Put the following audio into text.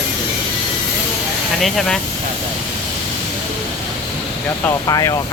อันนี้ใช่ไหม ใช่ใช่ เดี๋ยวต่อปลายออก